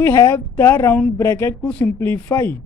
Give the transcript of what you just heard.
We have the round bracket to simplify.